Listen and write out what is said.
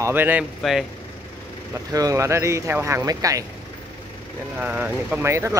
Ở bên em về là thường là nó đi theo hàng máy cày, nên là những con máy rất là.